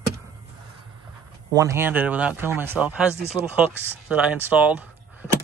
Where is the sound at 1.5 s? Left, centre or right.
Centre.